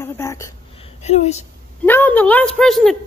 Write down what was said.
Have it back. Anyways, now I'm the last person to